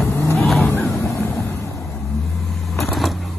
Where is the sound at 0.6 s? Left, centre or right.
Left.